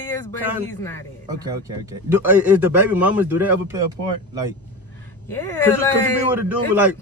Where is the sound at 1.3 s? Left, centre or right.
Centre.